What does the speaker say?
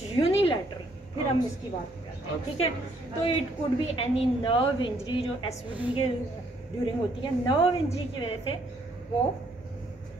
Unilateral, फिर हम इसकी बात करते हैं, ठीक है। तो it could be any nerve injury जो एसवीडी के ड्यूरिंग होती है, नर्व इंजरी की वजह से वो।